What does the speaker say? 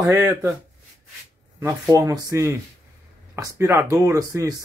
Correta, na forma assim, aspiradora, assim,